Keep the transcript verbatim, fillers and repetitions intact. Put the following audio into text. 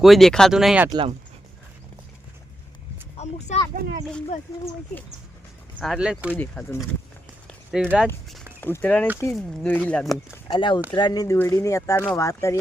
કોઈ દેખાતું નહીં આટલામાં. અમુક સાધન આડીને બસ એવું છે. આટલે કોઈ દેખાતું નહીં. તો યુવરાજ, ઉત્તરાયણથી દોરી લાવી. એટલે ઉત્તરાયણની દોરડીની અત્યારમાં વાત કરીએ.